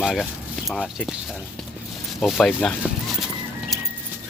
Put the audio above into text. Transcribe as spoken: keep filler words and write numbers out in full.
Umaga, mga six ano, oh five na.